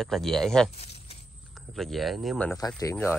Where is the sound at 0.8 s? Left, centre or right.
Left.